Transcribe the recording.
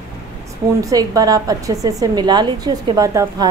Spoon से एक बार आप अच्छे से इसे मिला लीजिए। उसके बाद आप